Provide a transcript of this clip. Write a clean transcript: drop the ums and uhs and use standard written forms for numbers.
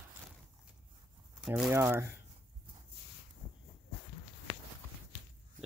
Here we are.